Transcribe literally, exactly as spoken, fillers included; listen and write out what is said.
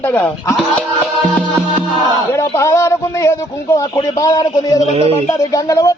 ఎడ పాదానుకుంది ఏదు కుంకుమ, కుడి పాదానుకుంది ఏదు బండారి గంగల.